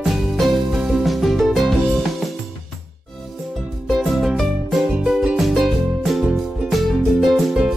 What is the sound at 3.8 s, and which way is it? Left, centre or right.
Music, centre.